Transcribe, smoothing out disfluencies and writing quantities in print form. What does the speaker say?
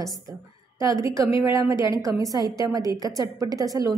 असतं. तर अगदी कमी वेळामध्ये आणि कमी साहित्यामध्ये इतका चटपटीत असा लोणचं.